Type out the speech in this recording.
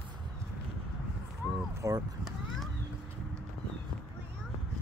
For a park.